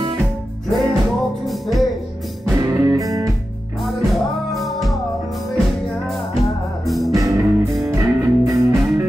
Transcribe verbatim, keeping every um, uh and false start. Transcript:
Trains go to the station. I just all behind.